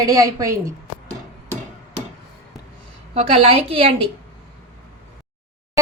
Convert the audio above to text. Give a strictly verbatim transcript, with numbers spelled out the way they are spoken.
Ready అయిపోయింది. ఒక like ఇవ్వండి.